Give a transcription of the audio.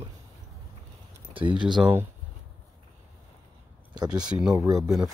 To each his own. I just see no real benefit.